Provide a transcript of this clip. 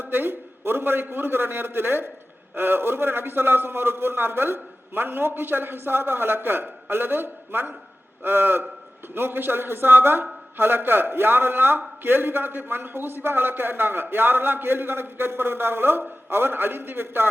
ஒருமுறை கூறுகிற நேரத்திலே ஒருமுறை நபி ஸல்லல்லாஹு அலைஹி வஸல்லம் அவர்கள் கூறினார்கள், மன் நோக்கிஷல் ஹிசாப ஹலக்க அல்லது மன் நோக்கிஷல் ஹிசாப ஹலக்க, யாரெல்லாம் கேள்வி கணக்கு மன் ஹூசிப ஹலக்க என்றாங்க, யாரெல்லாம் கேள்வி கணக்கு கேட்படுகின்றார்களோ அவன் அழிந்து விட்டான்.